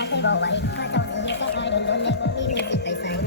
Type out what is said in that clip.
เคยบอกไว้ว่าเจ้าสิอยู่กับอ้ายโดนๆ และบ่มีมื้อสิไปไส